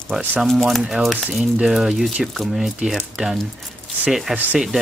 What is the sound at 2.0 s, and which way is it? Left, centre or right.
Speech, centre.